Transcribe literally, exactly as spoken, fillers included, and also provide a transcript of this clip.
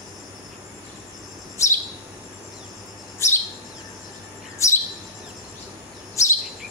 (no speech)